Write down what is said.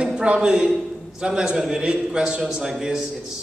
Think probably sometimes when we read questions like this, it's